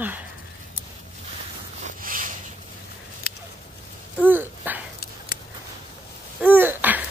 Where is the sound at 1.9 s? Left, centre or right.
Right.